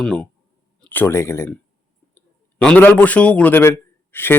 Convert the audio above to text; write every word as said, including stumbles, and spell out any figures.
চলে গেলেন। নন্দলাল বসু গুরুদেবের শেষ।